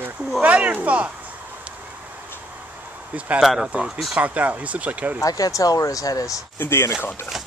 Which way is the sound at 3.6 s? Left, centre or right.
Centre.